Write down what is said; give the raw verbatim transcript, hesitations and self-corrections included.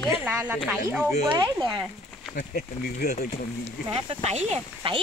Là là tẩy ô quế nè. Nè, tôi tẩy nè, tẩy.